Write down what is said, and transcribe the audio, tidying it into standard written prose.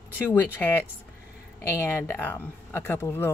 Two witch hats and a couple of little